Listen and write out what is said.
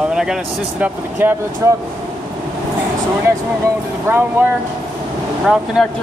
And I got it assisted up in the cab of the truck. So next one we're going to the brown wire, the brown connector.